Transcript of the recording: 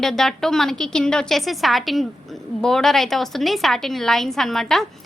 That మనకి కింద వచ్చేసి సాటిన్ బోర్డర్ అయితే వస్తుంది, సాటిన్ లైన్స్ అనమాట.